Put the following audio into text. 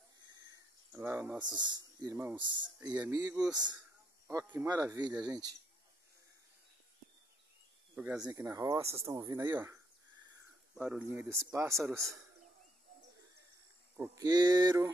Lá os nossos irmãos e amigos. Ó que maravilha, gente. Lugarzinho aqui na roça, estão ouvindo aí, ó. Barulhinho aí dos pássaros. Coqueiro.